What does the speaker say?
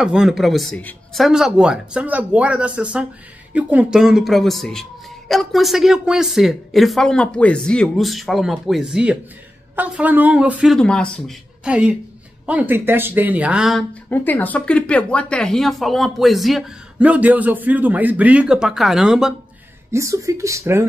Gravando para vocês. Saímos agora da sessão e contando para vocês. Ela consegue reconhecer. Ele fala uma poesia, o Lúcio fala uma poesia. Ela fala, não, é o filho do Máximos. Tá aí. Oh, não tem teste de DNA, não tem nada. Só porque ele pegou a terrinha, falou uma poesia. Meu Deus, é o filho do Máximos. Briga pra caramba. Isso fica estranho.